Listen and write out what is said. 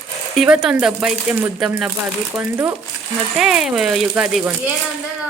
ಇವತ್ತೊಂದು ಹಬ್ಬ ಐತೆ, ಮುದ್ದಮ್ಮನ ಹಬ್ಬ. ಅದಕ್ಕೊಂದು ಮತ್ತು ಯುಗಾದಿಗೊಂದು. ಏನಂದ್ರೆ.